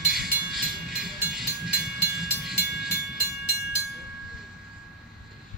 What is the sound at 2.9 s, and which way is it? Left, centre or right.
Train, left.